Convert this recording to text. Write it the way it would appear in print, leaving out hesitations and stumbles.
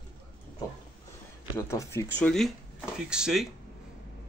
Pronto. Já tá fixo ali, fixei.